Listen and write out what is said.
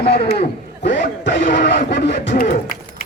மாறுவோம். கோட்டையில் ஒரு நாள் கொடியேற்றுவோம்.